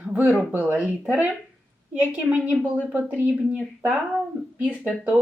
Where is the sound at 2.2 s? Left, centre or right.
Right.